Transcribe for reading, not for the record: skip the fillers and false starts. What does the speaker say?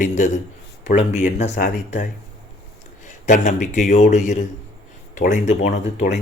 முடிந்தது. புலம்பி என்ன சாதித்தாய்? தன்னம்பிக்கையோடு இரு. தொலைந்து போனது தொலைந்து.